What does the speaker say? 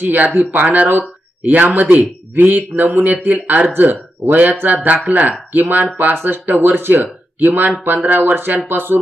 यादी पाहणार आहोत. यामध्ये विहित नमुन्यातील अर्ज, वयाचा दाखला, किमान 65 वर्ष, किमान 15 वर्षांपासून.